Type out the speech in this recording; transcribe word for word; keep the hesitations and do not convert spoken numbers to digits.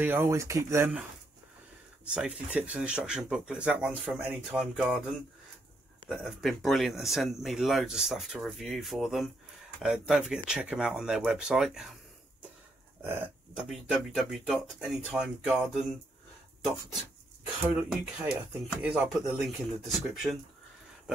I always keep them. Safety tips and instruction booklets. That one's from Anytime Garden that have been brilliant and sent me loads of stuff to review for them. Uh, don't forget to check them out on their website, uh, w w w dot anytime garden dot co dot U K, I think it is. I'll put the link in the description. But